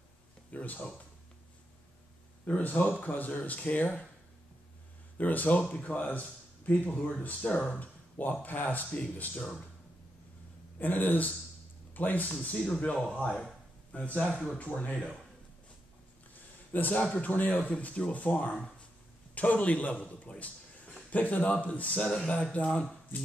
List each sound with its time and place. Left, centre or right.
0.5 s speech: left
2.4 s speech: left
5.1 s speech: left
10.8 s speech: left
12.4 s speech: left
14.1 s speech: centre
14.6 s speech: left
16.7 s a man's voice: left